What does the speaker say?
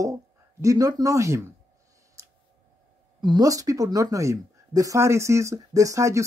Did not know him. Most people did not know him. The Pharisees, the Sadducees.